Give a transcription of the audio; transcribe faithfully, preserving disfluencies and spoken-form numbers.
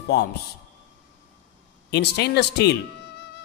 Forms. In stainless steel,